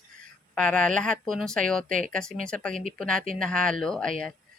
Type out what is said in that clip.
Para lahat po ng sayote, kasi minsan pag hindi po natin nahalo, ayan.